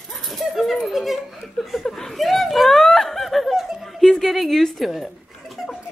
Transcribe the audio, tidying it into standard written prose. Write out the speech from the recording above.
He's getting used to it.